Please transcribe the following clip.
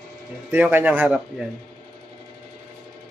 Ito yung kanyang harap yan.